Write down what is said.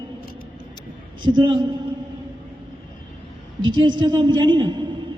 সুতরাং ডিটেলসটা তো আমি জানি না।